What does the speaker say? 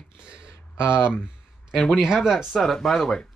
And when you have that set up, by the way,